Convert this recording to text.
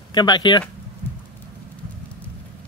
Come back here.